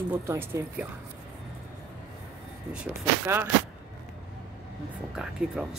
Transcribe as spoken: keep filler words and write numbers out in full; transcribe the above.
Botões tem aqui, ó. Deixa eu focar. Vamos focar aqui pra vocês.